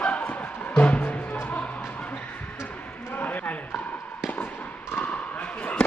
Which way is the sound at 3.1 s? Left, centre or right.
Left.